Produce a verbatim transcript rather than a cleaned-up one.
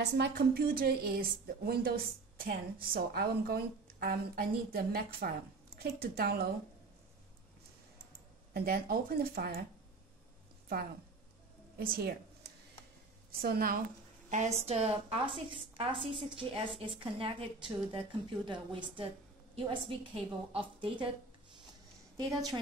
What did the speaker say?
As my computer is Windows ten, so I am going. Um, I need the Mac file. Click to download, and then open the file. File is here. So now, as the R six, R C six G S is connected to the computer with the U S B cable of data, data